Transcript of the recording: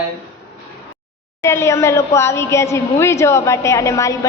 Finally અમે લોકો આવી ગયા છીએ મૂવી જોવા માટે અને મારી.